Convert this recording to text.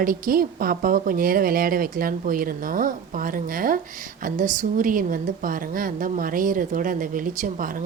மாடிக்கு பாப்பாவை கொஞ்ச நேரம் விளையாட வைக்கலான்னு போயிருந்தோம். பாருங்கள், அந்த சூரியன் வந்து பாருங்கள், அந்த மறையிறதோட அந்த வெளிச்சம் பாருங்கள்.